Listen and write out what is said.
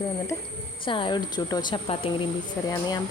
വന്നിട്ട് ചായ കുടിച്ചു കേട്ടോ. ചപ്പാത്തിയും ഗ്രീൻ പീസ് കറിയാന്ന് ഞാൻ.